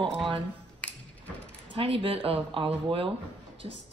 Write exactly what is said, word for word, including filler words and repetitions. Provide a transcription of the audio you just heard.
On a tiny bit of olive oil, just